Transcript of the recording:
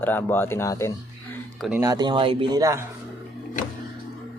Tara, buhatin natin. Kunin natin yung YB nila.